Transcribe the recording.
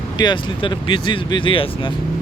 सुट्टी असली तर बिझीच बिझी असणार.